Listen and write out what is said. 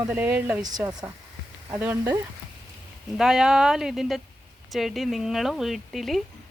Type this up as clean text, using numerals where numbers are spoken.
മുതലേ ഉള്ള വിശ്വാസമാണ്. അതുകൊണ്ട് എന്തായാലും ഇതിന്റെ ചെടി നിങ്ങൾ വീട്ടിൽ.